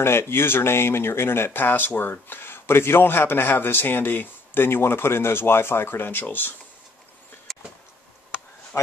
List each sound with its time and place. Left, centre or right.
0.0 s speech: left
7.5 s vehicle: centre
8.7 s a man's voice: left